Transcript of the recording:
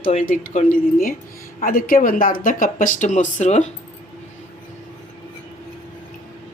ತೊಳೆದಿಟ್ಕೊಂಡಿದ್ದೀನಿ. ಅದಕ್ಕೆ ಒಂದು ಅರ್ಧ ಕಪ್ಪಷ್ಟು ಮೊಸರು.